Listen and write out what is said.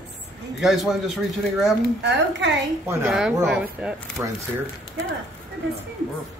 You guys want to just reach in and grab them? Okay. Why not? We're Yeah, I'm fine all with that. friends here. Yeah, we're best friends. We're